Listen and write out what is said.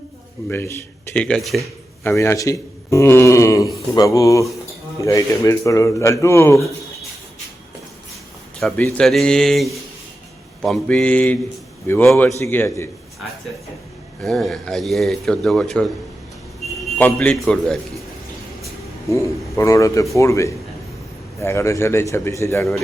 বেশ, ঠিক আছে, আমি আসি। বাবু গাড়িটা বের করো। লালটু, 26 তারিখ পম্পির বিবাহবার্ষিকী আছে। আচ্ছা আচ্ছা। হ্যাঁ, আজকে 14 বছর কমপ্লিট করবে আর কি। 15-তে পড়বে। 11 সালে 26শে জানুয়ারি।